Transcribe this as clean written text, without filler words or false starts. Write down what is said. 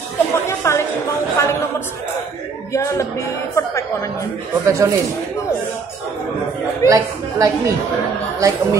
Pokoknya paling mau paling nomor satu. Dia lebih perfect orangnya. Perfeksionis. Like me. Like me.